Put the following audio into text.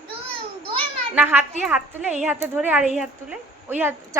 না, হাত দিয়ে হাত তুলে, এই হাতে ধরে আর এই হাত তুলে, ওই হাত।